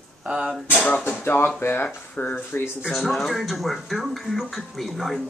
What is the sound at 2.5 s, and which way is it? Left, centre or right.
Speech, left.